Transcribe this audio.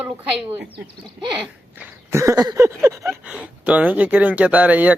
ઓલું ખાયું હોય. તો નક્કી કરીને કે તારે એક.